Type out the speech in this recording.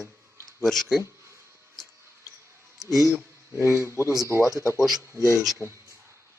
Вершки і буду взбивати також яєчки.